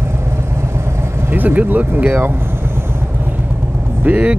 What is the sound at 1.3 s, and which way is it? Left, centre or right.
Speech, right.